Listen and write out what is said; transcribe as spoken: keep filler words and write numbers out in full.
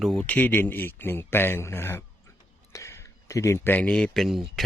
ดูที่ดินอีกหนึ่งแปลงนะครับ ที่ดินแปลงนี้เป็น